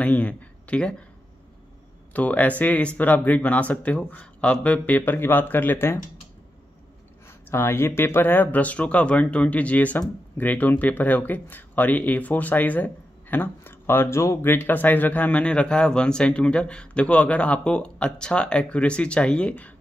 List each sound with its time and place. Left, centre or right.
0.0 s speech: centre
2.1 s speech: centre
7.5 s speech: left